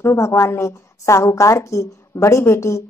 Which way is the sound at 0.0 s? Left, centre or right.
Left.